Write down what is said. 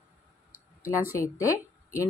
எல்லாம் சேர்த்து.